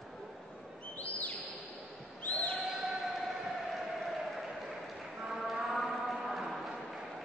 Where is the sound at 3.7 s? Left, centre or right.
Centre.